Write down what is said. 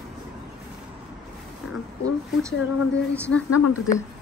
பூச்சி அதெல்லாம் வந்து ஏறிச்சுன்னா என்ன பண்ணுறது?